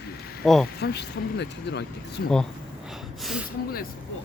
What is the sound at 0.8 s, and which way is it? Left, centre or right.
Speech, left.